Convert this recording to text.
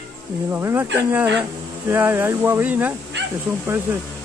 Y en la misma cañada que hay guabinas, que son peces.